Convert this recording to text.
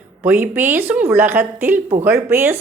பொய் பேசும் உலகத்தில் புகழ் பேச.